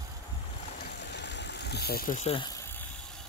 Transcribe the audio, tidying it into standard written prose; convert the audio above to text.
Cypress there.